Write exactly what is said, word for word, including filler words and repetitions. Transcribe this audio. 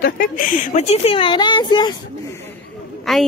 Muchísimas gracias. Ay.